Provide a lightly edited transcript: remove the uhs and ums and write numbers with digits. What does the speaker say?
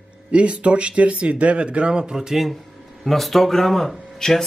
И 149 грама протеин. На 100 грама.